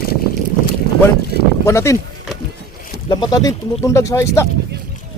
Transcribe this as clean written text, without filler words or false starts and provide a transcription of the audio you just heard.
Kuwan natin. Lambat natin, tumutundag sa isda.